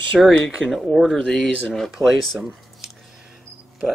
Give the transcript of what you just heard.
Sure, you can order these and replace them, but